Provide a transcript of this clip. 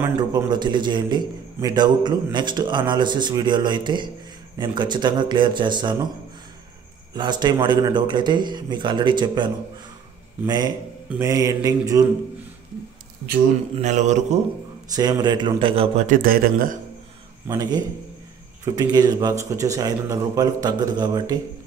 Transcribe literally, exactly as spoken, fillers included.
Comment రూపంలో తెలియజేయండి. మీ డౌట్లు నెక్స్ట్ అనాలిసిస్ వీడియోలో అయితే నేను ఖచ్చితంగా క్లియర్ చేస్తాను. లాస్ట్ టైం అడిగిన డౌట్లు అయితే మీకు ఆల్రెడీ చెప్పాను. May May ending June June నెల వరకు సేమ్ రేట్లు ఉంటాయి కాబట్టి ధైర్యంగా మనకి ఫిఫ్టీన్ కేజీస్ బాక్స్కి వచ్చేసి ఐదు వందల రూపాయలకు తగ్గదు కాబట్టి.